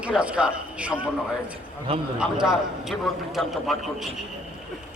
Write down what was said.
আজকার সম্পন্ন হয়েছে। আমি তার জীবন বৃত্তান্ত পাঠ করছি।